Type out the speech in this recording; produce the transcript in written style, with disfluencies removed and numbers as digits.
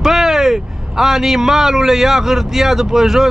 Băi, animalule, ia hârtia după jos.